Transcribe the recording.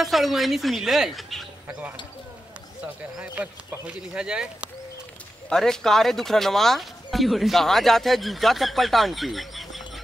सड़ुआइनी से मिले। भगवान सब के पर पहुंच लिया जाए। अरे कारे दुखरनवा, कहाँ जाते है जूता चप्पल टांग के?